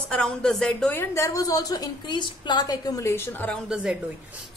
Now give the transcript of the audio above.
Around the ZOE, and there was also increased plaque accumulation around the ZOE.